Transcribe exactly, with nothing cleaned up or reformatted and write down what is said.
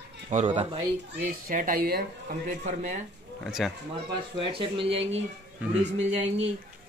और बता। और भाई ये शर्ट आई हुई है, कंप्लीट फर में है। अच्छा। हमारे पास स्वेट शर्ट मिल जाएंगी, हुडीज मिल जाएंगी।